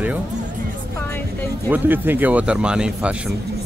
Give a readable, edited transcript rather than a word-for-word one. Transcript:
You? Fine, thank you. What do you think about Armani fashion?